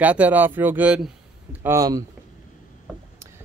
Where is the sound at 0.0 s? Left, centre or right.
Centre.